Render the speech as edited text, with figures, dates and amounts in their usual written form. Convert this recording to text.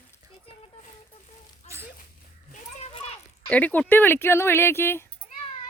എടി കുട്ടി വിളിക്കൊന്ന് വിളിയാക്കി.